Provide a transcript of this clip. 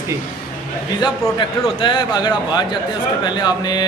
Visa protected होता है, अगर आप बाहर जाते हैं उसके पहले आपने।